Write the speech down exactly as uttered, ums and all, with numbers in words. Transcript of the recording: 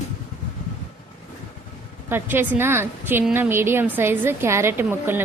Cut చేసిన చిన్న medium size carrot ముక్కలను.